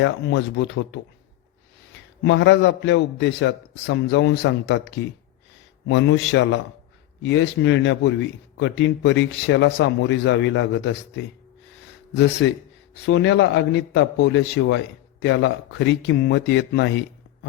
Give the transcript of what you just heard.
मजबूत होतो. महाराज आपल्या उपदेशात समजावून सांगतात की मनुष्याला यश मिळण्यापूर्वी कठीण परीक्षेला सामोरे जावे लागत असते. जसे सोन्याला अग्नीत तापवल्याशिवाय त्याला खरी किंमत येत नाही.